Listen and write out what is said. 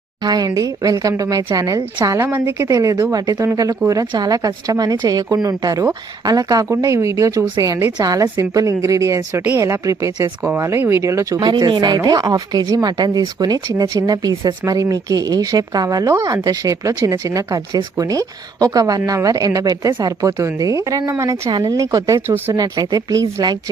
Hi అండి, welcome to my channel. చాలా మందికి తెలియదు, వట్టి తునకల కూర చాలా కష్టం అని చేయకుండా ఉంటారు. అలా కాకుండా ఈ వీడియో చూసేయండి. చాలా సింపుల్ ఇంగ్రీడియంట్స్ తోటి ఎలా ప్రిపేర్ చేసుకోవాలో ఈ వీడియోలో చూపించేస్తాను. నేనైతే half KG mutton తీసుకుని చిన్న చిన్న పీసెస్, మరి మీకు ఏ షేప్ కావాలో అంత షేప్లో చిన్న చిన్న కట్ చేసుకుని ఒక 1 అవర్ ఎండబెడితే సరిపోతుంది. ఎవరన్నా మన ఛానల్ని కొత్తగా చూస్తున్నట్లయితే ప్లీజ్ లైక్.